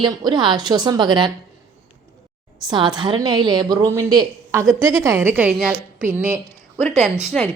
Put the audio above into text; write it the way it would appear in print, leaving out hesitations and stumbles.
ഒരു ആശ്വാസം പകരാൻ. സാധാരണയായി ലേബർ റൂമിന്റെ അകത്തേക്ക് കയറി കഴിഞ്ഞാൽ പിന്നെ ഒരു ടെൻഷനായിരിക്കും.